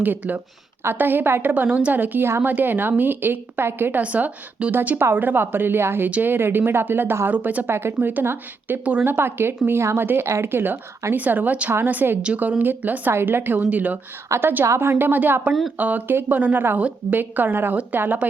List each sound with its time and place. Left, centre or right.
0.0 s a woman's voice: right
4.0 s speech: right
4.7 s a woman's voice: right
7.3 s a woman's voice: right
7.7 s a woman's voice: right
8.0 s a woman's voice: right
13.1 s speech: right
13.7 s a woman's voice: right
14.3 s a woman's voice: right